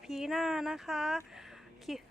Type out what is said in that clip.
หน้านะคะ